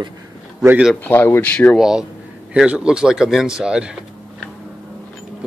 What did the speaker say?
Regular plywood shear wall. Here's what it looks like on the inside. The